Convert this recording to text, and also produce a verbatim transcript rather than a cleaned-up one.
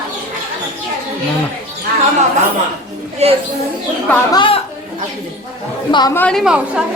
हा मामा, येस, मामा, मामा आणि मावशा.